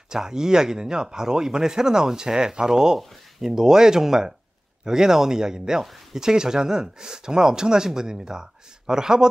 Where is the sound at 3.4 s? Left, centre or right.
Centre.